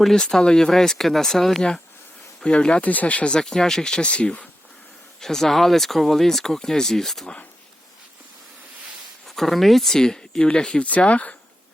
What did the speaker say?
Стало єврейське населення появлятися ще за княжих часів, ще за Галицько-Волинського князівства. В Корниці і в Ляхівцях.